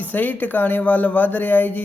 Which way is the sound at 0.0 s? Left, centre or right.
Left.